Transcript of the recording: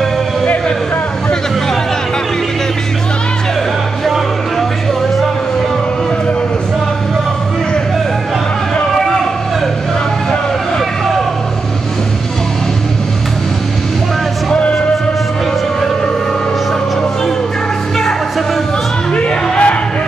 I think they're happy with their being champion.